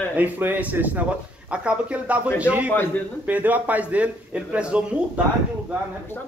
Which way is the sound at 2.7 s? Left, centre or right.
Left.